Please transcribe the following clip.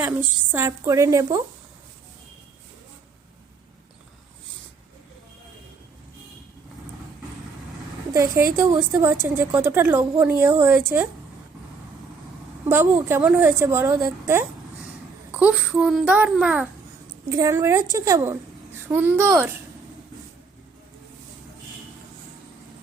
আমি সার্ভ করে নেব। দেখেই তো বুঝতে পারছেন যে কতটা লোভনীয় হয়েছে। বাবু, কেমন হয়েছে বলো দেখতে? খুব সুন্দর মা। ঘ্রাণ বেরোচ্ছে কেমন? সুন্দর।